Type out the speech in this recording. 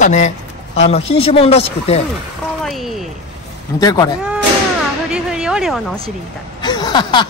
ね、品種もんらしくて、うん、かわいい。見てこれ。あ、フリフリオレオのお尻みたい。